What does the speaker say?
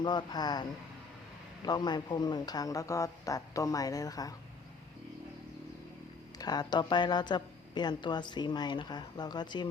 ลอดผ่าน ล็อกไหมพรมหนึ่งครั้งแล้วก็ตัดตัวใหม่เลยนะคะ ค่ะ ต่อไปเราจะเปลี่ยนตัวสีใหม่นะคะ เราก็จิ้ม